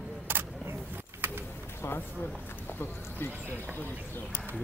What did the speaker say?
Password 150, 150.